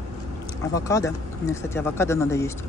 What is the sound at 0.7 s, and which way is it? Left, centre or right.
Speech, centre.